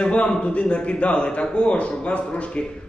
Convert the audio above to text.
Вам туди накидали такого, щоб вас трошки.